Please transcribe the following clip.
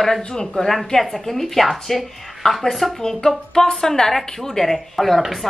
Raggiungo l'ampiezza che mi piace, a questo punto posso andare a chiudere. Allora possiamo